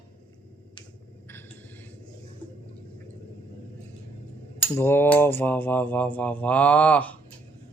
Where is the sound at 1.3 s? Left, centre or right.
Centre.